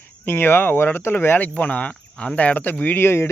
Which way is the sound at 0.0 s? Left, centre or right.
Left.